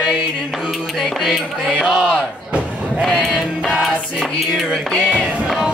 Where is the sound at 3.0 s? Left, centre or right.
Centre.